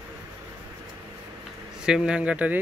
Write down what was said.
Same লেহেঙ্গাটারই।